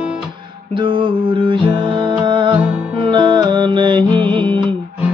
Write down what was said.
दूर जाना नहीं।